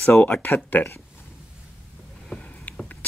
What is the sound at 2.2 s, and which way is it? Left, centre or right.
Rowboat, centre.